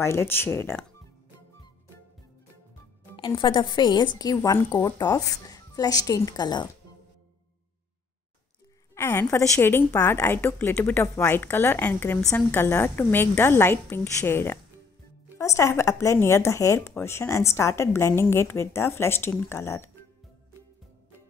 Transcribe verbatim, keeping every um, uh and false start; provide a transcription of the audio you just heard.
Violet shade. And for the face, give one coat of flesh tint color. And for the shading part, I took little bit of white color and crimson color to make the light pink shade. First I have applied near the hair portion and started blending it with the flesh tint color.